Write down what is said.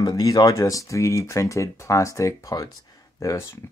But these are just 3D printed plastic parts. They're